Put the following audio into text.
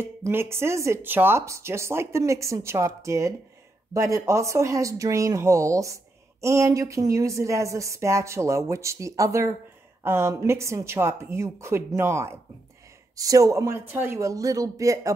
It mixes, it chops, just like the Mix'n'Chop did, but it also has drain holes, and you can use it as a spatula, which the other Mix'n'Chop you could not. So I'm going to tell you a little bit.